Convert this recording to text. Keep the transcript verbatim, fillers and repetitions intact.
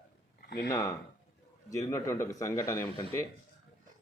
నిన్న జరిగినటువంటి ఒక సంఘటన ఏమిటంటే.